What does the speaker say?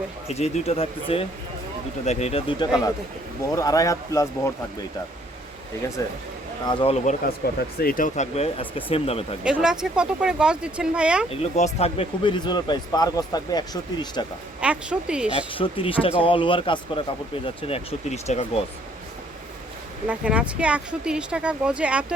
এই যে দুইটা থাকতেছে, এই দুইটা দেখেন, এটা দুইটা কালার, বহর 2.5 হাত প্লাস বহর থাকবে এটা, ঠিক আছে? কাজ অল ওভার কাজ করা থাকছে, এটাও থাকবে আজকে সেম দামে থাকবে। এগুলো আজকে কত করে গজ দিচ্ছেন ভাইয়া? এগুলো গজ থাকবে খুবই রিজনেবল প্রাইস, পার গজ থাকবে 130 টাকা। 130। 130 টাকা অল ওভার কাজ করা কাপড় পেয়ে যাচ্ছেন 130 টাকা গজ। দেখেন আজকে 130 টাকা গজে এত।